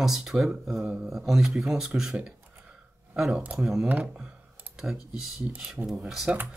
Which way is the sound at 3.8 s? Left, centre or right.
Right.